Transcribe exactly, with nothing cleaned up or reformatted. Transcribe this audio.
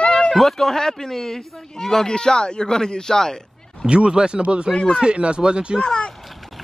What's gonna happen is you're gonna get shot. You're gonna get shot. You was wasting the bullets when you was hitting us, wasn't you?